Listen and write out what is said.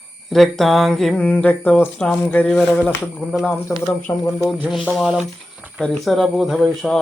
രക്താംഗീം രക്തവസ്ത്രാം കരിവരവിലസദ്കുണ്ടലാം ചന്ദ്രംശം കണ്ടോധ്യമുണ്ടമാലം പരിസരഭൂതവൈഷാ.